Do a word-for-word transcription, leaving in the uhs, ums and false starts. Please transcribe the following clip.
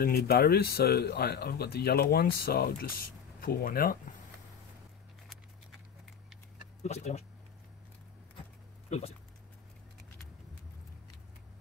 New batteries, so I, I've got the yellow ones, so I'll just pull one out.